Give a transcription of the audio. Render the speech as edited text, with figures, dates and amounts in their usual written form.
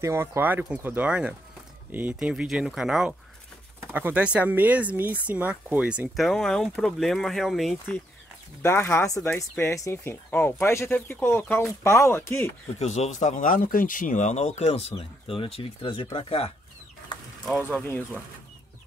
Tem um aquário com codorna e tem vídeo aí no canal. Acontece a mesmíssima coisa. Então é um problema realmente da raça, da espécie, enfim. Ó, o pai já teve que colocar um pau aqui. Porque os ovos estavam lá no cantinho, lá eu não alcanço, né? Então eu já tive que trazer pra cá. Ó os ovinhos lá.